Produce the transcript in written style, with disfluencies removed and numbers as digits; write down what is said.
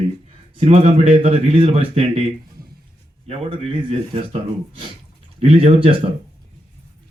Cinema complete అయిన తర్వాత రిలీజ్ల పరిస్థితి ఏంటి? ఎవడు రిలీజ్ చేస్తారు? రిలీజ్ ఎవరు చేస్తారు?